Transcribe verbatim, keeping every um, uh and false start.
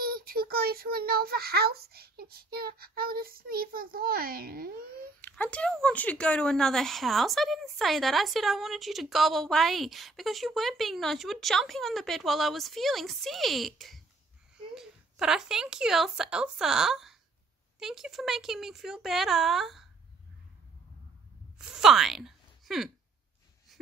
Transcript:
To go to another house and you know, I'll just leave alone. I didn't want you to go to another house. I didn't say that. I said I wanted you to go away because you weren't being nice. You were jumping on the bed while I was feeling sick. But I thank you, Elsa. Elsa. Thank you for making me feel better. Fine. Hmm.